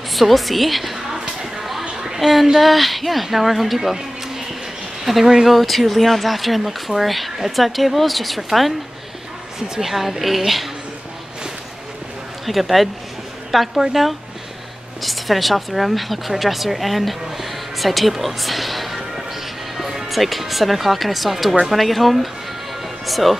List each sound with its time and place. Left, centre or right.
0.1 s speech: centre
0.9 s a sound: centre
1.6 s a sound: centre
2.1 s a woman's voice: centre
5.6 s speech: centre
9.8 s speech: centre
12.4 s speech: centre